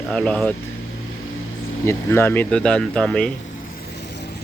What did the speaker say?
आलो आहोत, जिथनं आम्ही दूध आणतो आम्ही.